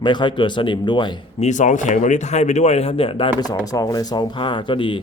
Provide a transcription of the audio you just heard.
ไม่ค่อยเกิดสนิมด้วย มีซองแข็งแบบนี้ให้ไปด้วยนะครับเนี่ยได้ไป2ซองเลยซองผ้าก็ดี